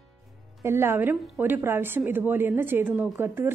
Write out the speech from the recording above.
എല്ലാവരും ഒരു പ്രാവശ്യം ഇതുപോലെയൊന്ന് ചെയ്തു നോക്കുക.